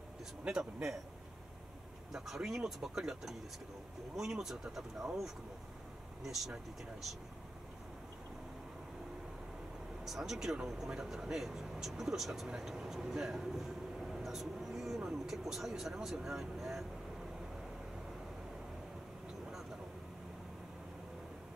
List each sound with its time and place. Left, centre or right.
0.5 s speech: centre
2.1 s speech: centre
10.0 s speech: centre